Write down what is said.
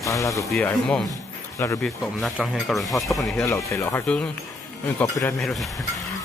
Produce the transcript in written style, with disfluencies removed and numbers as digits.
La Ruby ah maw, La Ruby ka awmna atang hian ka rawn host tawp a nih hi, a loh theih loh kha chu copyright mai rawh.